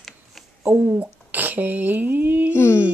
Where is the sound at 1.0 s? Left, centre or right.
Right.